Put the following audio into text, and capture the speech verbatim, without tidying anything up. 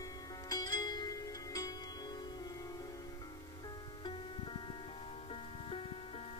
(no speech)